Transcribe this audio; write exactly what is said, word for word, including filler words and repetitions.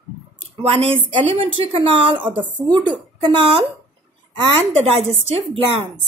One is alimentary canal or the food canal and the digestive glands.